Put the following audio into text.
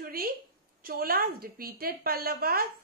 Cholas defeated Pallavas.